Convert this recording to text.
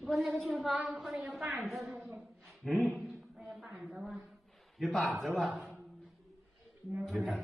我那个情况可能要半周才行。嗯。要半周啊。有半周啊。你看。